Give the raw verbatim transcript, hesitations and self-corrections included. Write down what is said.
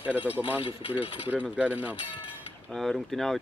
Keletą komandų, su, kurie, su kuriomis galime rungtyniauti.